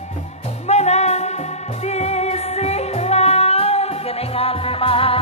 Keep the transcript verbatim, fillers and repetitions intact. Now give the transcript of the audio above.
Menang di silang genengan.